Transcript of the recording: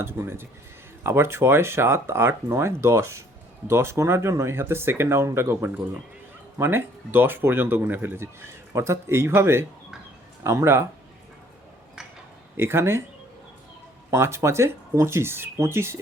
গুনেছি। আবার 6, 7, 8, 9, 10, 10 গোনার জন্য এই হাতে সেকেন্ড রাউন্ডটাকে ওপেন করলাম, মানে 10 পর্যন্ত গুনে ফেলেছি। অর্থাৎ এইভাবে আমরা এখানে 5 5-এ 25, 25।